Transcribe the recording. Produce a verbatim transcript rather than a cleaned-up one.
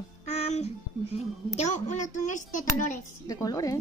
Um, tengo unos túneles de colores. ¿De colores?